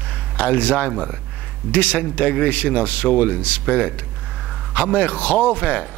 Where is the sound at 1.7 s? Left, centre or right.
Left.